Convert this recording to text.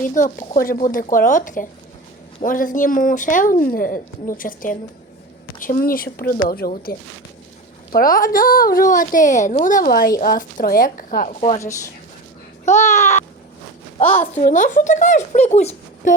Відео, похоже, буде коротке. Може, знімемо ще одну частину? Чи мені ще продовжувати? Продовжувати! Ну давай, Астро, як хочеш. А! Астро, на що ти кажеш про якусь